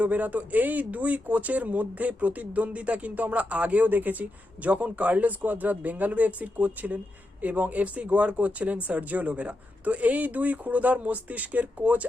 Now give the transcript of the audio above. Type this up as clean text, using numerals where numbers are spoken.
Lobera. তো এই দুই কোচের মধ্যে প্রতিদ্বন্দ্বিতা কিন্তু আমরা আগেও দেখেছি, যখন কার্লেস কুয়াদ্রাত বেঙ্গালুরু এফসির কোচ ছিলেন এবং এফসি গোয়ার কোচ ছিলেন সার্জিও লোবেরা। তো এই দুই ক্ষুরধার মস্তিষ্কের কোচ।